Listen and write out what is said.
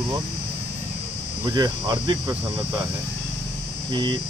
मुझे हार्दिक प्रसन्नता है कि।